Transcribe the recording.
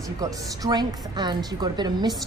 You've got strength and you've got a bit of mystery.